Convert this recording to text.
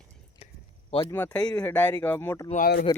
હોજમાં થઈ રહ્યું છે ડાયરેક્ટ મોટરનું આવેલું છે.